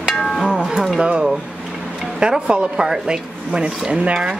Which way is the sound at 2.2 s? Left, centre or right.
Right.